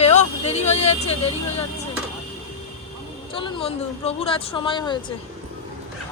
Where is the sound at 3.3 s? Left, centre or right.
Centre.